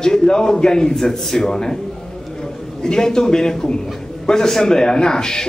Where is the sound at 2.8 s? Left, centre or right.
Centre.